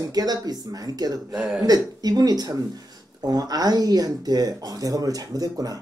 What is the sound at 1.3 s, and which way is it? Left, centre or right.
Speech, centre.